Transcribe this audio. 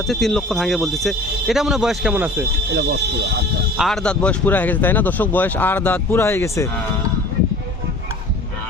3 লক্ষ ভাঙে বলতেছে। এটা মনে হয় বয়স কেমন আছে? এটা বয়স পুরো 8 দাঁত। 8 দাঁত বয়স পুরা হয়ে গেছে, তাই না দর্শক? বয়স 8 দাঁত পুরা হয়ে গেছে।